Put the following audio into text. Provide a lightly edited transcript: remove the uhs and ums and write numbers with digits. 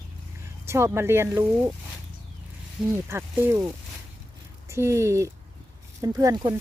ชอบมาเรียนรู้ นี่ผักติ้ว ที่ เพื่อนๆคน